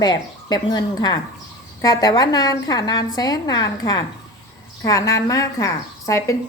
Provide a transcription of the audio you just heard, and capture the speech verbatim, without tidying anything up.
แบบแบบเงินค่ะ ค่ะ แต่ว่านานค่ะ นานแสนนานค่ะ ค่ะนานมากค่ะ ใส่เป็น